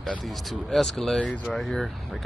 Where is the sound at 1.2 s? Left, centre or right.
Centre.